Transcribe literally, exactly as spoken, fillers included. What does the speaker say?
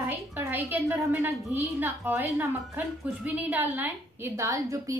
कढ़ाई कढ़ाई के अंदर हमें ना घी, ना ऑयल, ना मक्खन कुछ भी नहीं डालना है। ये दाल जो पीस।